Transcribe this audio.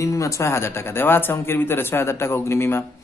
বীমা 6000 টাকা দেওয়া আছে অঙ্কের ভিতরে, 6000 টাকা অগ্রিম বীমা।